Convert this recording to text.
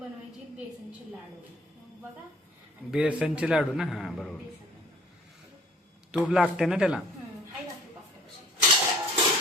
बनवायची बेसनचे लाडू. मग बघा. बेसनचे लाडू ना? हां, बरोबर. बेसन. तूप लागते ना त्याला? आहे ना तूप आपल्यापाशी.